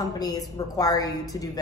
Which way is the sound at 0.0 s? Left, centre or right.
Centre.